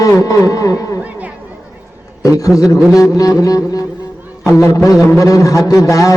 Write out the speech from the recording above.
এই খেজুরগুলি আল্লাহর পয়গম্বরের হাতে দাও।